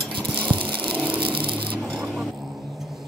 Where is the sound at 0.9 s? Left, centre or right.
Centre.